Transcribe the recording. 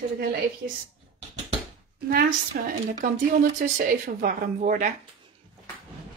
Zet ik heel eventjes naast me en dan kan die ondertussen even warm worden.